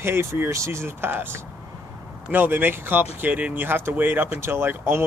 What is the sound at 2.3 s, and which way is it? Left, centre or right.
Speech, right.